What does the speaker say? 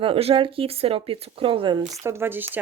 Żelki w syropie cukrowym 120.